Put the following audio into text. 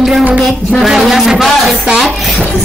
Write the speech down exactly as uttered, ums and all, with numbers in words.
रहे होंगे एक बढ़िया सा टेक्सचर पैक।